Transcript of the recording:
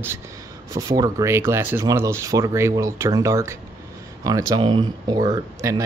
For photogray glasses, one of those photogray will turn dark on its own, or at night.